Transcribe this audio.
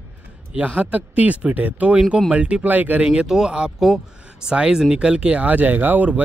यहाँ तक 30 फीट है। तो इनको मल्टीप्लाई करेंगे तो आपको साइज़ निकल के आ जाएगा। और